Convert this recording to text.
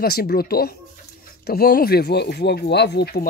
Assim brotou. Então vamos ver, vou aguar, vou pôr.